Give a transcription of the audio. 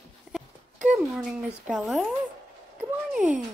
Good morning, Miss Bella. Good morning.